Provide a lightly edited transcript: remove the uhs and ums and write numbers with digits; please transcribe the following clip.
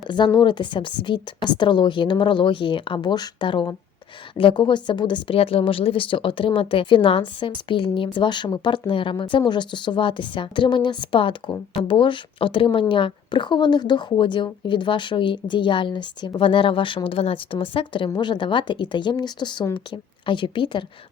Зануритися в світ астрології, нумерології або ж таро. Для когось це буде сприятливою можливістю отримати фінанси спільні з вашими партнерами. Це може стосуватися отримання спадку або ж отримання прихованих доходів від вашої діяльності. Венера в вашому 12 секторі може давати і таємні стосунки, а Юпітер